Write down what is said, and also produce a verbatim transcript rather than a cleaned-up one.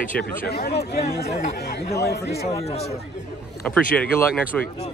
Championship? It means everything. We've been waiting for this all year, so. I appreciate it. Good luck next week.